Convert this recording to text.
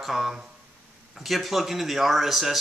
Get plugged into the RSS